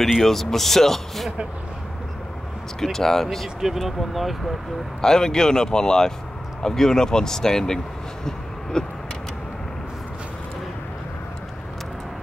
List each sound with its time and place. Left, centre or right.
0.0 s speech: centre
2.8 s speech: centre
3.6 s speech: centre
5.0 s speech: centre